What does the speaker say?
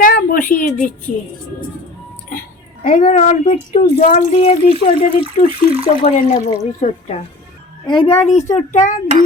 বসিয়ে দিচ্ছি। এইবার অল্প একটু জল দিয়ে দিচ্ছি, ওটা একটু সিদ্ধ করে নেব ইঁচড়টা। এইবার ইঁচড়টা।